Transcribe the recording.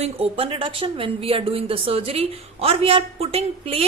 Open reduction, when we are doing the surgery, or we are putting plate.